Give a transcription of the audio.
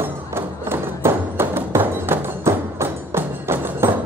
(no speech)